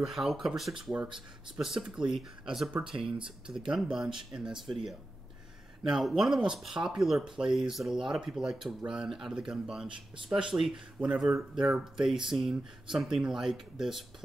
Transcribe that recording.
How Cover 6 works, specifically as it pertains to the gun bunch in this video. Now, one of the most popular plays that a lot of people like to run out of the gun bunch, especially whenever they're facing something like this